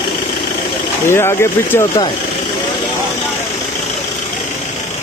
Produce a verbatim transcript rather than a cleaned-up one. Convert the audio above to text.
ये आगे पीछे होता है।